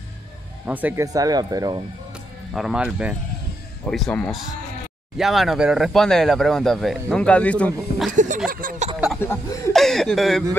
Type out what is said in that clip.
No sé qué salga, pero normal, pe. Hoy somos. Ya, mano, pero responde la pregunta, pe. ¿Nunca has visto un